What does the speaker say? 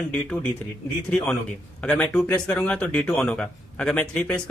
D2, D3, D3 on होगी। अगर मैं 2 प्रेस करूंगा तो D2 on होगा, अगर मैं 3 प्रेस।